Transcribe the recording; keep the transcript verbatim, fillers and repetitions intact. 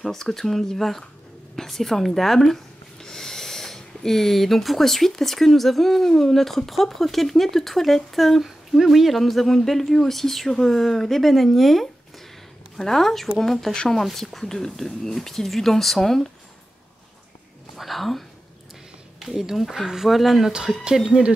Lorsque tout le monde y va, c'est formidable. Et donc pourquoi suite? Parce que nous avons notre propre cabinet de toilette. Oui, oui, alors nous avons une belle vue aussi sur euh, les bananiers. Voilà, je vous remonte la chambre un petit coup de, de une petite vue d'ensemble. Voilà. Et donc voilà notre cabinet de